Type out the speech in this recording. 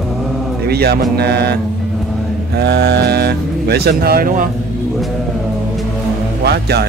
Thì bây giờ mình vệ sinh thôi đúng không? Quá trời.